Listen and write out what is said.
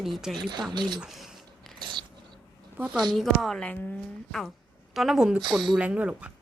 ดีใจหรือเปล่าไม่รู้ เพราะตอนนี้ก็ rank อ้าวตอนนั้นผมกดดู rank ด้วยเหรอวะ